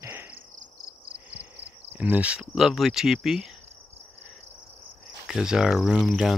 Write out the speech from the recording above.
In this lovely teepee, because our room down